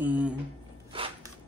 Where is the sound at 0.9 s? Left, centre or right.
Centre.